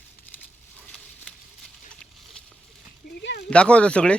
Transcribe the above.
दाखवा आता सगळे.